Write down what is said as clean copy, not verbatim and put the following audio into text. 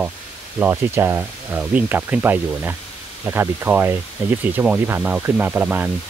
รอที่จะวิ่งกลับขึ้นไปอยู่นะ ราคาบิตคอยน์ใน 24 ชั่วโมงที่ผ่านมาขึ้นมาประมาณ